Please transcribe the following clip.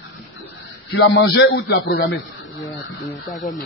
Tu l'as mangé ou tu l'as programmé? Je n'ai pas encore.